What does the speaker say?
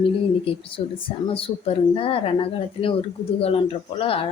உண்மையிலேயே இன்றைக்கி எபிசோடு செம சூப்பருங்க. ரணகாலத்துலேயும் ஒரு குதூகலன்ற போல்.